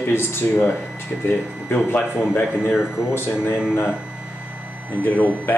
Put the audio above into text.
Is to get the build platform back in there, of course, and then get it all back.